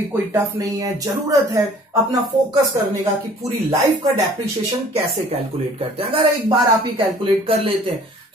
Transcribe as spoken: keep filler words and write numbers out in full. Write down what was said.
कोई टफ नहीं है। जरूरत है अपना फोकस करने का कि पूरी लाइफ का डेप्रिसिएशन कैसे कैलकुलेट करते हैं। अगर एक बार आप ये कैलकुलेट कर लेते हैं।